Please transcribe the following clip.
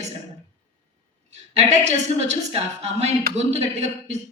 చేశాడు. అటాక్ చేసినప్పుడు వచ్చిన స్టాఫ్ ఆ అమ్మాయిని గొంతు గట్టిగా.